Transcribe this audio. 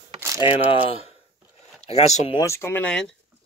And I got some more coming in.